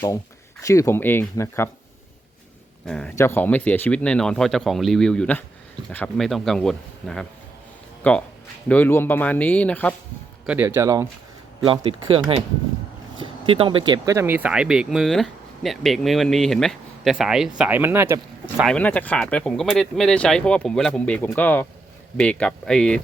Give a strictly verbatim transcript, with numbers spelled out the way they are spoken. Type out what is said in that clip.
ตรงชื่อผมเองนะครับ อ่าเจ้าของไม่เสียชีวิตแน่นอนเพราะเจ้าของรีวิวอยู่นะนะครับ ไม่ต้องกังวลนะครับ ก็โดยรวมประมาณนี้นะครับ ก็เดี๋ยวจะลอง ลองติดเครื่องให้ ที่ต้องไปเก็บก็จะมีสายเบรกมือนะเนี่ยเบรกมือมันมีเห็นไหมแต่สายสายมันน่าจะสายมันน่าจะขาดไปผมก็ไม่ได้ไม่ได้ใช้เพราะว่าผมเวลาผมเบรกผมก็เบรกกับไอ